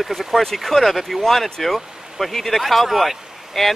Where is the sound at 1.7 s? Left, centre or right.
Centre.